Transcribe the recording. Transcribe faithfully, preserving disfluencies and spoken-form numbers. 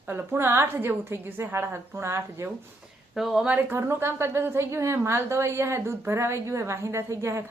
એટલે પૂણા આઠ જેવું થઈ ગયું છે, સાડા સાત પૂણા આઠ જેવું. તો અમારે ઘરનું કામકાજ બધું થઈ ગયું હે, માલ દવાઈ ગયા હે, દૂધ ભરાવાઈ ગયું હે, વાહિંદા થઈ ગયા હે.